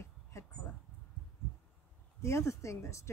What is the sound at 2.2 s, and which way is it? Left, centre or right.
Speech, left.